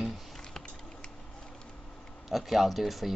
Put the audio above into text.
Okay, I'll do it for you.